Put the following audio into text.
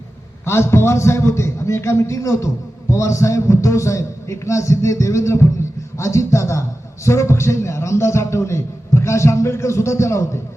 आज पवार साहेब होते, आम्ही एका मिटिंगला होतो. पवार साहेब, उद्धव साहेब, एकनाथ शिंदे, देवेंद्र फडणवीस, अजित दादा, सर्व पक्षांनी, रामदास आठवले, प्रकाश आंबेडकर सुद्धा त्याला होते.